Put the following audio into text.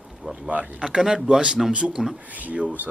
Walahi. A kana don a sinamuso kunna. Fiyewu.